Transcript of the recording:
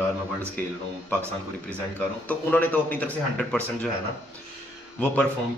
मैं वर्ल्ड्स खेल रहा हूँ, पाकिस्तान को रिप्रेजेंट कर रहा हूँ, तो उन्होंने तो अपनी तरफ से 100% जो है ना वो परफॉर्म।